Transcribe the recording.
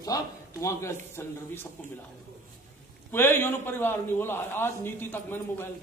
साहब, तो वहाँ गैस सिलेंडर भी सबको मिला होगा। कोई योनो परिवार नहीं बोला। आज नीति तक मैंने मोबाइल।